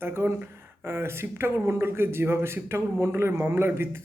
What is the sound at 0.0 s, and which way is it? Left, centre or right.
Speech, right.